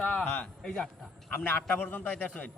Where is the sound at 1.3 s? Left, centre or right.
Left.